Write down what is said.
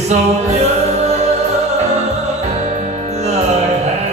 Sầu nhớ lời.